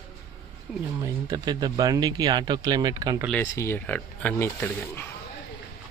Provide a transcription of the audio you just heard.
అమ్మ, ఇంత పెద్ద బండికి auto climate control AC ఇయ్యాడు, అన్నీ ఇస్తాడు కానీ.